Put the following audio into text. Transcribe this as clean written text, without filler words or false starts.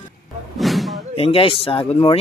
Yan guys, good morning.